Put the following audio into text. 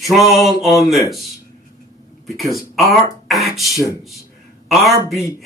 Strong on this, because our actions, our